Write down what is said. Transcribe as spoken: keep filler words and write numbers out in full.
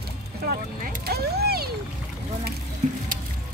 ផ្លត់ណាអើយ។